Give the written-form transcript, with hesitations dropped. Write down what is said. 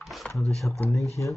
Also ich habe den Link hier.